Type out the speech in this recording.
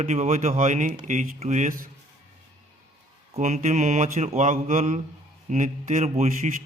ব্যবহৃত হয়নি? H2S। কোনটি মৌমাছির ওয়াগল নৃত্যের বৈশিষ্ট্য?